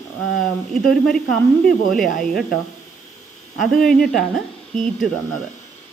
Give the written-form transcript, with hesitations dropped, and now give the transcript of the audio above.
ഇതൊരുമാതിരി കമ്പി പോലെ ആയി കേട്ടോ. അത് കഴിഞ്ഞിട്ടാണ് ഹീറ്റ് തന്നത്.